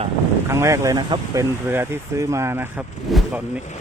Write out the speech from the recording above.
ครั้งแรกเลยนะครับ เป็นเรือที่ซื้อมานะครับ ตอนนี้